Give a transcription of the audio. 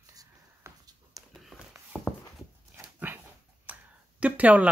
Tiếp theo là.